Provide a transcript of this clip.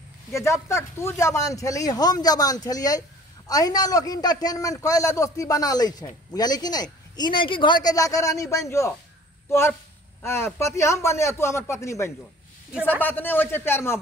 जे जब तक तू जवान छली हम जवान छलियै, अहिना लोक इंटरटेनमेंट करै ला दोस्ती बना लै छै, बुझलियै कि नहि? ई नहि कि घर के जाकर रानी बनि जो, तोहर पति हम बने तू हमर पत्नी बनि जो, ई सब बात नहि होइ छै प्यार।